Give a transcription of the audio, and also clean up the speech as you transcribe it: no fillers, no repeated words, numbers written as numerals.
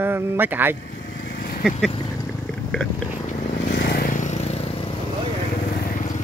Máy cày.